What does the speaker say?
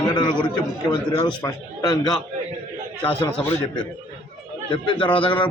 సంఘటన గురించి ముఖ్యమంత్రి గారు స్పష్టంగా శాసనసభలో చెప్పారు. చెప్పిన తర్వాత.